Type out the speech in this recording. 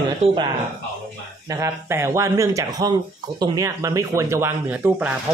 เหนือตู้ปลา นะครับแต่ว่าเนื่องจากห้องตรงเนี้ยมันไม่ควรจะวางเหนือตู้ปลาเพราะ